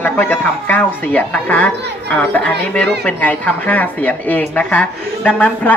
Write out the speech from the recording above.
แล้วก็จะทำ9เสียนนะคะแต่อันนี้ไม่รู้เป็นไงทำ5เสียนเองนะคะ ดังนั้นพระ